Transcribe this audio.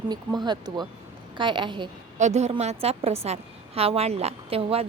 महत्त्व काय आहे? अधर्माचा प्रसार हा वाढला तेव्हा.